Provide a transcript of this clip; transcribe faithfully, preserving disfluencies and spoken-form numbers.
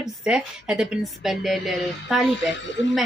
بزاف. هذا بالنسبة للطالبات، الأمهات.